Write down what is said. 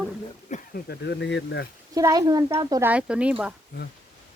กระเทือนได้เฮ็ดเลย สิได้เฮือนเจ้าตัวใดตัวนี้บ่ ฮะ